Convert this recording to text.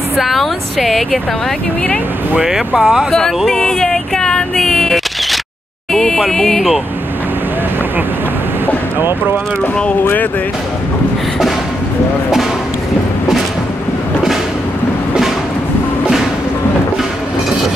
Soundcheck y estamos aquí, miren. ¡Huepa! Con DJ Candy. Para el mundo. Estamos probando el nuevo juguete.